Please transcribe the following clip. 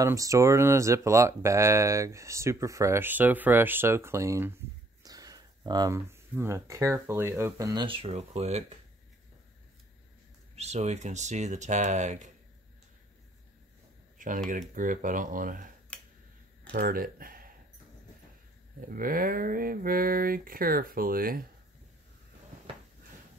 Got them stored in a Ziploc bag. Super fresh, so fresh, so clean. I'm gonna carefully open this real quick so we can see the tag. Trying to get a grip, I don't want to hurt it. Very, very carefully.